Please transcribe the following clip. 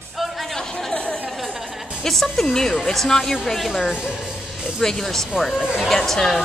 Oh, I know. It's something new. It's not your regular sport. Like, you get to